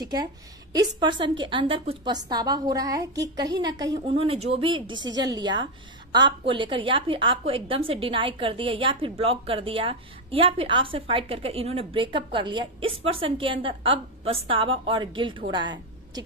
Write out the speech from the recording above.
ठीक है, इस पर्सन के अंदर कुछ पछतावा हो रहा है कि कहीं ना कहीं उन्होंने जो भी डिसीजन लिया आपको लेकर, या फिर आपको एकदम से डिनाई कर दिया, या फिर ब्लॉक कर दिया, या फिर आपसे फाइट कर कर इन्होंने ब्रेकअप कर लिया, इस पर्सन के अंदर अब पछतावा और गिल्ट हो रहा है। ठीक।